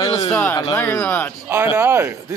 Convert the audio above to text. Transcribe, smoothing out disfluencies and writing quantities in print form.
Time. Thank you so much. I know.